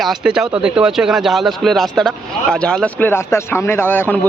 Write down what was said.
আসতে চাও তো দেখতে পাচ্ছ এখানে জাহালদা স্কুলের রাস্তাটা, আর জাহালদা স্কুলের রাস্তার সামনে দাদা এখন।